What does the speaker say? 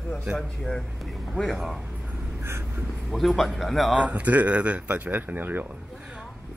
这3000也不贵哈，我是有版权的啊。对对对，版权肯定是有的。